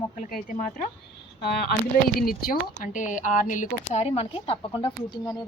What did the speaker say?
మొక్కలకైతే మాత్రం అందులో ఇది నిత్యం అంటే 6 నెలలకు ఒకసారి మనకి తప్పకుండా ఫ్రూటింగ్ అనేది.